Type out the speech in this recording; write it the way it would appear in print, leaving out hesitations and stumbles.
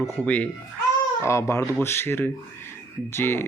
হবে ভারতবর্ষের যে।